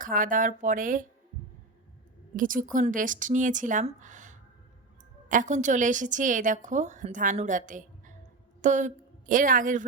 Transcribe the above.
খাওয়া দাওয়ার পরে কিছুক্ষণ রেস্ট নিয়েছিলাম। এখন চলে এসেছি এই দেখো ধানুড়াতে। তো এর আগের।